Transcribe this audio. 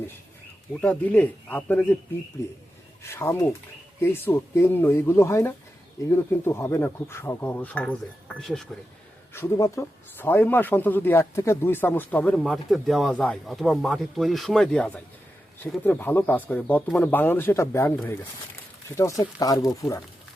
ওটা দিলে আপনার যে পিঁপড়ে, শামুক, কেঁচো, কেন্ন এগুলো হয় না, এগুলো কিন্তু হবে না খুব সহজে। বিশেষ করে শুধুমাত্র 6 মাস অন্তর যদি 1 থেকে 2 চামচ টবের মাটিতে দেওয়া যায় অথবা মাটি তৈরির সময় দেওয়া যায়, সেক্ষেত্রে ভালো কাজ করে। বর্তমানে বাংলাদেশে এটা ব্যান্ড হয়ে গেছে, সেটা হচ্ছে কার্বোফুরান।